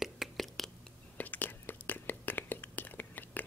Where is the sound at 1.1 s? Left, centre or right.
Left.